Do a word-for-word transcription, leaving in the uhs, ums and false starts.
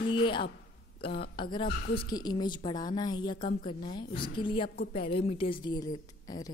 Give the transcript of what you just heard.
लिए आप अगर आपको उसकी इमेज बढ़ाना है या कम करना है, उसके लिए आपको पैरामीटर्स दिए रहते।